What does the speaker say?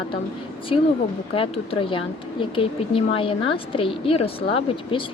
Цілого букету троянд, який піднімає настрій і розслабить після.